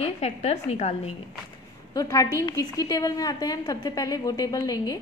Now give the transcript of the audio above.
Factors निकाल लेंगे। तो 13 किसकी टेबल में आते हैं, हम सबसे पहले वो टेबल लेंगे।